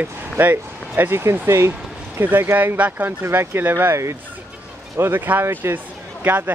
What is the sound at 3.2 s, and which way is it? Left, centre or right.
Speech, right.